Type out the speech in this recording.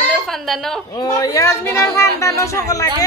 ফান্দানো। ও, ইয়াসমিনের ফান্দানো সকল লাগে।